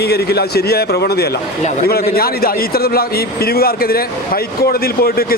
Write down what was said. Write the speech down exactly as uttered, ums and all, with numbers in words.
അംഗീകരിക്കില്ല. അത് ശരിയായ പ്രവണതയല്ല. നിങ്ങളൊക്കെ ഞാൻ ഇത് ഇത്തരത്തിലുള്ള ഈ പിരിവുകാർക്കെതിരെ ഹൈക്കോടതിയിൽ പോയിട്ട്.